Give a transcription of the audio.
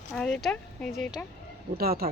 আর এটা, এই যে এটা? ওটাও থাকবে।